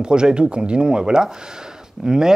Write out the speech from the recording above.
projet et tout, et qu'on te dit non, voilà. Mais